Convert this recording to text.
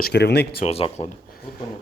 Ж керівник цього закладу.